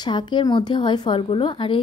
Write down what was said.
শাকের মধ্যে হয় ফলগুলো। আর এই